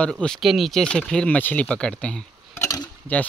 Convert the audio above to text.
और उसके नीचे से फिर मछली पकड़ते हैं। जैसे।